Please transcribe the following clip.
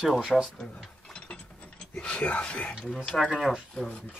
Все, уж остыло. И сейчас. Да не согнешь все.